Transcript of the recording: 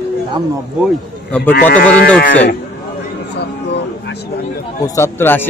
দাম 90। 90। কত পর্যন্ত উঠছে? 75 80।